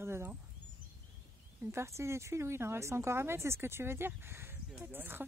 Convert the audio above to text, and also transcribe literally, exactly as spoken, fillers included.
Dedans. Une partie des tuiles, oui, il en reste encore à mettre, c'est ce que tu veux dire? Ah, t'es trop.